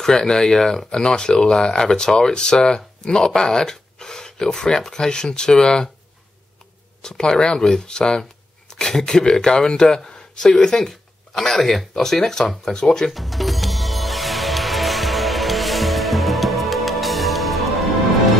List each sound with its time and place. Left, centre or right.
0.0 s speech: centre
7.0 s speech: centre
13.1 s music: centre